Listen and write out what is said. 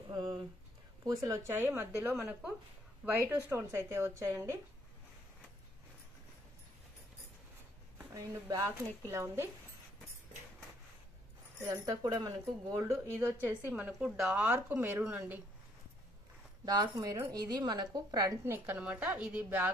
పూసలు వచ్చాయి. మధ్యలో మనకు వైట్ స్టోన్స్ అయితే వచ్చాయండి. And back neck ఇలా ఉంది. ఇదంతా కూడా మనకు గోల్డ్. ఇది వచ్చేసి మనకు డార్క్ మెరూన్ అండి, డార్క్ మెరూన్. ఇది మనకు ఫ్రంట్ నెక్ అనమాట. ఇది బ్యాక్.